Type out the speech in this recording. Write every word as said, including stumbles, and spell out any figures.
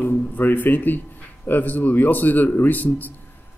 Very faintly uh, visible. We also did a recent